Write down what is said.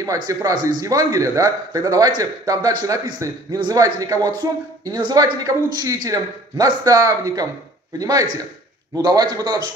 Все фразы из Евангелия, да, тогда давайте, там дальше написано, не называйте никого отцом и не называйте никого учителем, наставником, понимаете? Ну давайте мы тогда в